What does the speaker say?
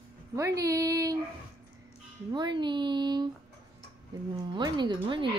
Morning! Good morning! Good morning, good morning.